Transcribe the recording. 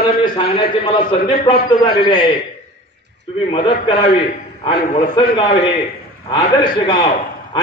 मी सांगण्याची मला संधी प्राप्त झालेली आहे. तुम्ही मदत करावी आणि वळसंग गाव हे आदर्श गाव.